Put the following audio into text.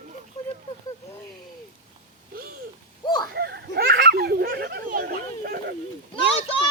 Ну.